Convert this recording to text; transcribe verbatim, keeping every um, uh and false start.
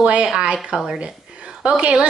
Way I colored it. Okay, let's